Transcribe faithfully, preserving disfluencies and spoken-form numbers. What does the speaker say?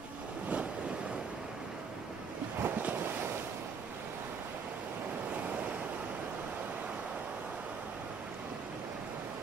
(no speech)